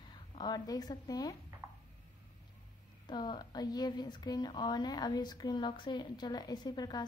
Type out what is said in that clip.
और देख सकते हैं तो ये भी स्क्रीन ऑन है। अभी स्क्रीन लॉक से चला इसी प्रकार।